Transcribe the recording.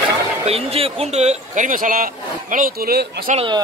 இப்போ இஞ்சி பூண்டு கறி மசாலா மிளகுத்தூள் மசாலா.